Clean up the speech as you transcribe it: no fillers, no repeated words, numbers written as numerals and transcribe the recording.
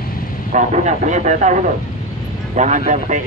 Walaupun yang punya tidak tahu, betul. Jangan sampai.